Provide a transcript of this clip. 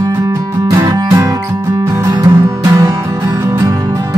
(no speech)